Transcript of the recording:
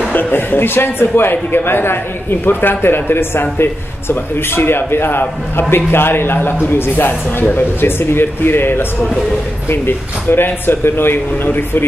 Licenze poetiche, ma era importante, era interessante, insomma, riuscire a beccare la curiosità, insomma, che poi potesse divertire l'ascoltatore. Quindi Lorenzo è per noi un riferimento.